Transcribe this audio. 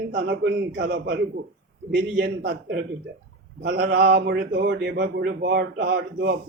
తనకున్ కల పలుకు వినియంతత్రతుత బలరాముడితో డిభకుడు పోటాడుతూ.